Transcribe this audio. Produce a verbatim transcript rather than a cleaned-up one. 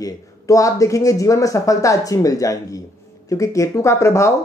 तो आप देखेंगे जीवन में सफलता अच्छी मिल जाएंगी, क्योंकि केतु का प्रभाव।